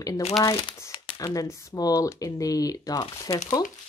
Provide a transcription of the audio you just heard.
In the white, and then small in the dark purple.